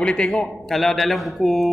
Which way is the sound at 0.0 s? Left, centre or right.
Centre.